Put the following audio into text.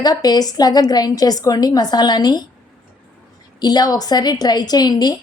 Paste లాగా grind చేసుకోండి మసాలాని. ఇలా ఒకసారి ట్రై చేయండి.